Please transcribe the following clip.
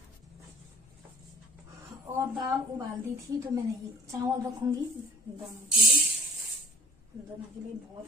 और दाल उबाल दी थी, तो मैंने ये चावल रखूंगी दोनों के लिए बहुत।